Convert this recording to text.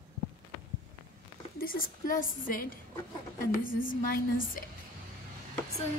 This is plus z and this is minus z. So